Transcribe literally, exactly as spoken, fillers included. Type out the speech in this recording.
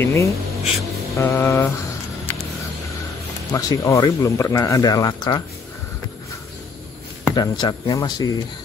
Ini uh, masih ori, belum pernah ada laka, dan catnya masih.